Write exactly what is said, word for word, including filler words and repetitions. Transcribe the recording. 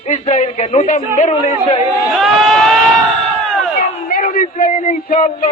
ইসরায়েলকে। নুদাম্মিরুল Israel, নুদাম্মিরুল Israel ইনশাআল্লাহ।